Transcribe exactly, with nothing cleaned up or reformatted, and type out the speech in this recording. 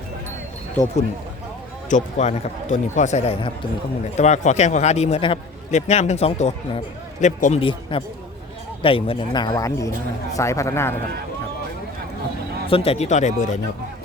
ตัวพุ่น จบกว่านะครับ ตัวนี้พ่อใส่ได้นะครับ ตัวนี้ข้อมูลได้แต่ว่าขอแข้งขอขาดีเหมือนนะครับ เล็บงามทั้งสองตัวนะครับ เล็บกลมดีนะครับ ได้เหมือนหนาหวานดีนะสายพัฒนานะครับครับ สนใจติดต่อได้เบอร์ใดนะครับ